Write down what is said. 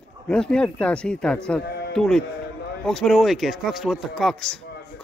No jos mietitään siitä, että sä tulit, onko mä nyt oikeassa, 2002?